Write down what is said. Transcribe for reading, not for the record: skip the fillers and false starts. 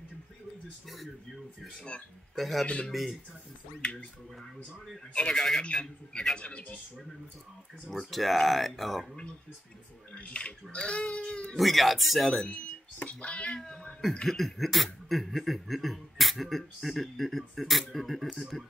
That happened to me. Oh my god, I got 10. I got 10 as well. We're tied. Oh. We got 7.